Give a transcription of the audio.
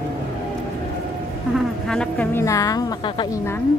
Hanap kami ng makakainan.